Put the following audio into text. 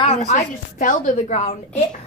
I just fell to the ground. It